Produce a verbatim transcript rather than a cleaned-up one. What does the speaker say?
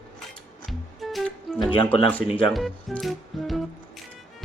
Lagyan ko ng sinigang.